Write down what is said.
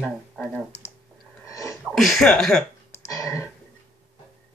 I know.